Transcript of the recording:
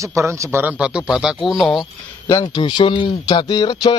Sebaran-sebaran batu bata kuno yang dusun Jatirejo.